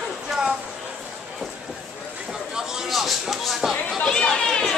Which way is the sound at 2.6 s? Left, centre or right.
Centre.